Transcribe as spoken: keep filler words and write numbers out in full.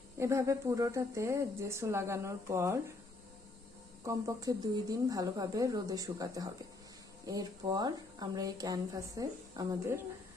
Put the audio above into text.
এভাবে পুরোটাতে জেসো লাগানোর পর কমপক্ষে দুই দিন ভালোভাবে রোদে শুকাতে হবে। এরপর আমরা এই ক্যানভাসে আমাদের।